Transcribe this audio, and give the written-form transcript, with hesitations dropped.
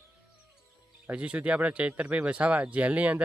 હજી સુધી આપણા ચૈતરભાઈ વસાવા જેલની અંદર.